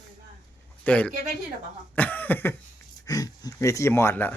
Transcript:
เตย เก็บไว้ที่หรือเปล่าคะ เวทีมอดแล้ว